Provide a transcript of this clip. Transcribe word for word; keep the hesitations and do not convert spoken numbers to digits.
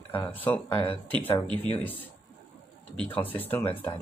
Uh, so uh, tips I will give you is to be consistent when studying.